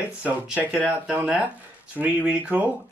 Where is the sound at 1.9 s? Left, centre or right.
Right.